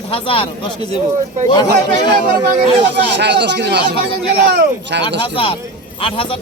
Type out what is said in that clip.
1000 10 KG. 10.5 KG মাছ হবে। 10.5 KG. 8000।